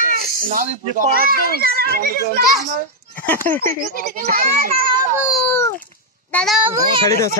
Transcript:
দাদা বাবু। ছাড়ি দাও।